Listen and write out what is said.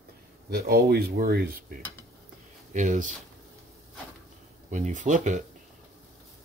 That always worries me is when you flip it,